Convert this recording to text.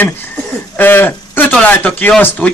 Ő találta ki azt, hogy